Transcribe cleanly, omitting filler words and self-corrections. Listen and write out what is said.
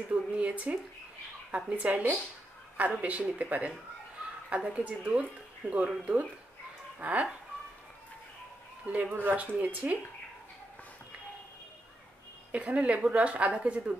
দুধ নিয়েছি, আপনি চাইলে আরও বেশি নিতে পারেন। আধা কেজি দুধ, গরুর দুধ, আর লেবুর রস নিয়েছি। এখানে লেবুর রস আধা কেজি দুধ।